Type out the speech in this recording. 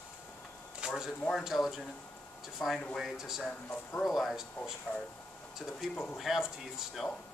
Or is it more intelligent to find a way to send a pearlized postcard to the people who have teeth still?